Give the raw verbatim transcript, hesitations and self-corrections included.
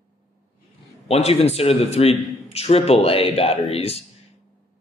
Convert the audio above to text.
Once you've inserted the three triple A batteries,